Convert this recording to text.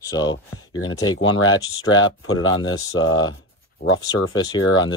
So you're going to take one ratchet strap, put it on this rough surface here on